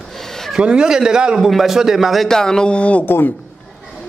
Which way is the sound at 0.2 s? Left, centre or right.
Centre.